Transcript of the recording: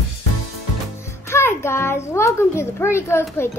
Hi guys, welcome to the Purdy Girls Play.